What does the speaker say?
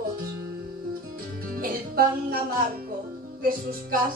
El pan amargo de sus casas.